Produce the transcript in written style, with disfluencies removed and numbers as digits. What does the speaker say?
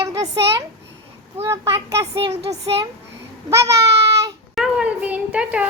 To same, পুরো পাক্কা same to same. Bye bye. Alvin, tata.